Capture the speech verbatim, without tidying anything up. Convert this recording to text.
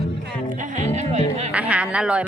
อาหารอร่อยมาก อาหารอร่อย